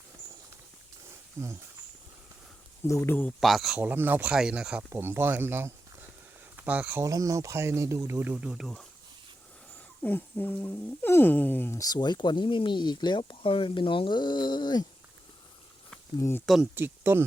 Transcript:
ดูป่าเขาลำเนาไพรนะครับ ผมพ่อแม่น้อง ป่าเขาลำเนาไพรนี่ดูดูดูดูดู อื้อหือสวยกว่านี้ไม่มีอีกแล้วพ่อแม่พี่น้องเอ้ย มีต้นจิกต้น